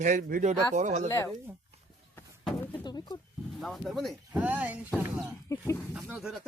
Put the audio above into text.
ভিডিওটা করো ভালো করে। তুমি কর। নামাজ পারবো নি? হ্যাঁ, ইনশাআল্লাহ। আপনারা ধরে রাখতে।